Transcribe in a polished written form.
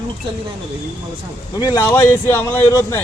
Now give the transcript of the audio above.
लूट चालली नाही ना ही मला सांगा. तुम्ही लावा एसी, आम्हाला विरोध नाही.